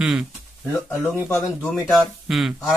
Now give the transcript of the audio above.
লুঙ্গি পাবেন 2 মিটার।